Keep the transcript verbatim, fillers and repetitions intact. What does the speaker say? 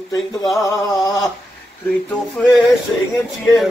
Tendrá. Cristo ofrece en el cielo.